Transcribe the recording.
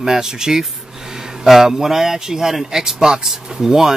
Master Chief. When I actually had an Xbox One.